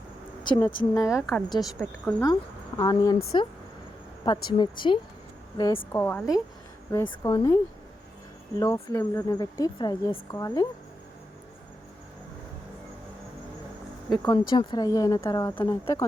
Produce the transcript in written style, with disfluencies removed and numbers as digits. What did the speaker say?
చిన్న చిన్నగా కట్ చేసి పెట్టుకున్న ఆనియన్స్, పచ్చిమిర్చి వేసుకోవాలి. వేసుకొని లో ఫ్లేమ్లోనే పెట్టి ఫ్రై చేసుకోవాలి. ఇవి కొంచెం ఫ్రై అయిన తర్వాతనైతే.